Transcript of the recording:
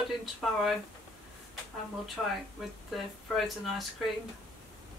Pudding tomorrow, and we'll try it with the frozen ice cream.